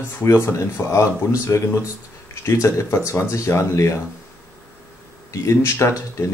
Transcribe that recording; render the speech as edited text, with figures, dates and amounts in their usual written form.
früher von NVA und Bundeswehr genutzt, steht seit etwa 20 Jahren leer. Die Innenstadt, der